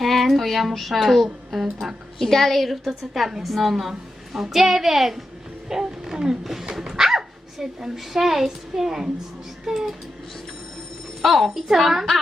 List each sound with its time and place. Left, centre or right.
0.0 s music: centre
0.7 s a woman's voice: centre
2.1 s a woman's voice: centre
5.8 s a sound: right
6.8 s a child's voice: centre
11.2 s a woman's voice: centre
11.7 s a child's voice: centre